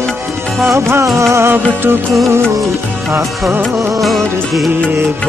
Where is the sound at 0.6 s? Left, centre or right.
Right.